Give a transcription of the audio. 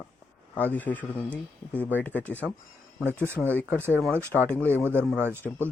ఆదిశేషుడు ఉంది. ఇప్పుడు ఇది బయటకు వచ్చేసాం. మనకు చూస్తున్నాం ఇక్కడ సైడ్ మనకు స్టార్టింగ్లో యమధర్మరాజు టెంపుల్.